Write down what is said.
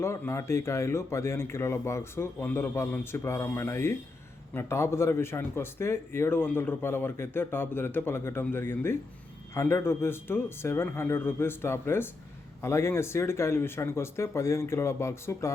నాటికాయలు 15 కిలోల బాక్సు 100 రూపాయల నుంచి ప్రారంభమైనాయి. ఇంకా టాప్ ధర విషయానికి వస్తే 700 రూపాయల వరకు అయితే టాప్ ధర అయితే పలకటం జరిగింది. ₹100 to ₹700 top price. అలాగే ఇంకా సీడ్ కాయల విషయానికి వస్తే 15 కిలోల బాక్సు.